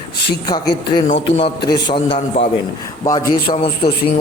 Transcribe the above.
শিক্ষাক্ষেত্রে নতুনত্বের সন্ধান পাবেন। বা যে সমস্ত সিংহ